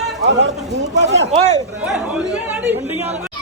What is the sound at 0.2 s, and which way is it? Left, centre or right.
Speech, right.